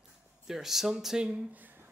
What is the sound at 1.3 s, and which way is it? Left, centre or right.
Speech, right.